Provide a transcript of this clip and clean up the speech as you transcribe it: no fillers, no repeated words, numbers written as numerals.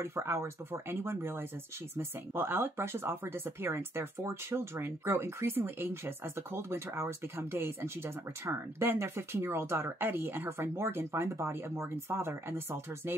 44 hours before anyone realizes she's missing. While Alec brushes off her disappearance, their four children grow increasingly anxious as the cold winter hours become days and she doesn't return. Then their 15-year-old daughter Eddie and her friend Morgan find the body of Morgan's father and the Salters' neighbor.